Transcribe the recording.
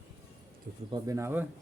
તો કૃપાબેન આવે.